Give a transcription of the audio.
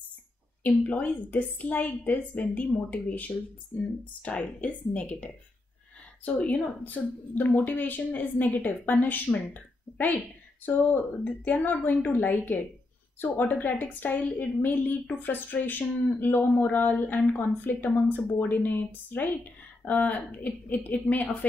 Employees dislike this when the motivation style is negative. So the motivation is negative, punishment, right? So they are not going to like it. So autocratic style, it may lead to frustration, low morale, and conflict among subordinates, right? It may affect